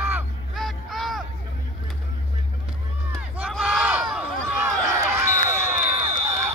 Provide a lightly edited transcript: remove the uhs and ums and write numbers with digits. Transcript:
Back up!